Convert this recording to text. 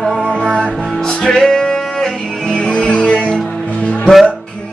My stray, but.